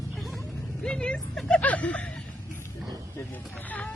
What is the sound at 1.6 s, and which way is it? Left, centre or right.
Snicker, left.